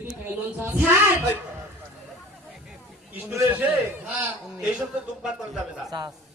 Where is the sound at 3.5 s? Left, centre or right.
Right.